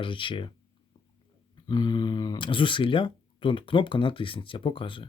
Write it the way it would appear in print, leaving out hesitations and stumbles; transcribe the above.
Кажучи, зусилля, то кнопка натиснеться, показую.